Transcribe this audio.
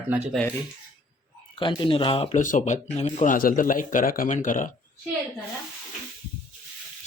वाटणाची तयारी. कंटिन्यू राहा आपल्यासोबत. नवीन कोण असेल तर लाईक करा, कमेंट करा. शेअर करा.